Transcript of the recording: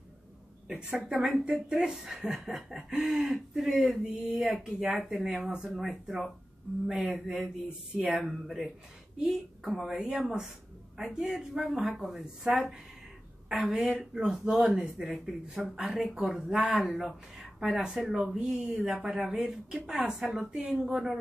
Exactamente tres días que ya tenemos nuestro mes de diciembre. Y como veíamos ayer, vamos a comenzar a ver los dones del Espíritu Santo, a recordarlo, para hacerlo vida, para ver qué pasa, lo tengo, no.